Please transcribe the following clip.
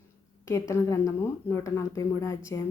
కీర్తన గ్రంథము 143 అధ్యాయం.